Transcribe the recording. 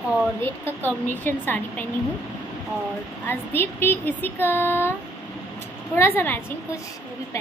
और रेड का कॉम्बिनेशन साड़ी पहनी हूँ और आज दीप भी इसी का थोड़ा सा मैचिंग कुछ वो भी।